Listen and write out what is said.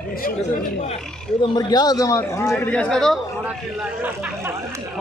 ये तो मर गया जमा, जी निकल गया इसका तो।